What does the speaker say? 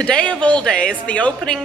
Today of all days, the opening